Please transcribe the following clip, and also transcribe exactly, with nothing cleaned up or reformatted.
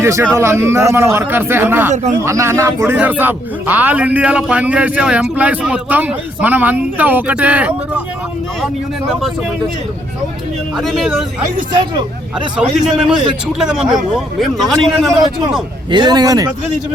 చేసేటోళ్ళు అందరూ మన వర్కర్సే అన్న. అన్న అన్న ప్రొడ్యూసర్ సాబ్, ఆల్ ఇండియాలో పనిచేసే ఎంప్లాయీస్ మొత్తం మనం అంతా ఒకటే. Non union members అరే మేము ఐదు స్టేట్లు. అరే, south Indian members తెచ్చుకుంటలేదమ్మా మేము. మేము non union members తెచ్చుకుంటాం. ఏదైనా కానీ.